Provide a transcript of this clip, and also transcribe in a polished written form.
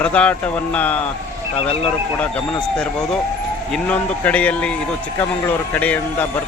ಪರದಾಟವನ್ನು ತಾವೆಲ್ಲರೂ ಕೂಡ ಗಮನಿಸ್ತಾ ಇರ್ಬೋದು. ಇನ್ನೊಂದು ಕಡೆಯಲ್ಲಿ ಇದು ಚಿಕ್ಕಮಗಳೂರು ಕಡೆಯಿಂದ.